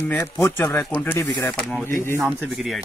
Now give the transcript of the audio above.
में बहुत चल रहा है, क्वांटिटी बिक रहा है, पद्मावती नाम से बिक्री है।